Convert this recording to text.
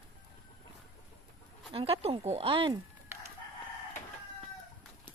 Ang katungkuan.